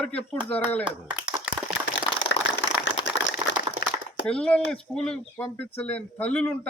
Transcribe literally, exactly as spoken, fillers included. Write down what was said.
ఎప్పుడు జరగలేదు. పిల్లల్ని స్కూలుకి పంపించలేని తల్లులు ఉంటారు.